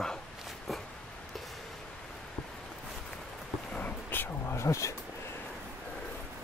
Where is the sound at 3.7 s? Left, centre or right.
Centre.